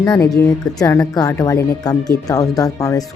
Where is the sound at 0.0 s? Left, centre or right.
Centre.